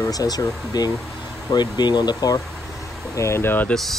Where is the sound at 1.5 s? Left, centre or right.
Left.